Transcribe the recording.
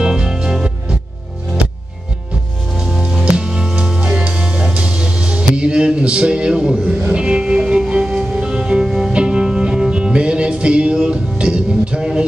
He didn't say a word. Minifield didn't turn his